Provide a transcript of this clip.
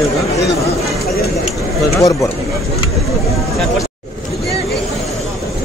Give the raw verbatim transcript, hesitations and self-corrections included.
போகிறோம் போகிறோம்.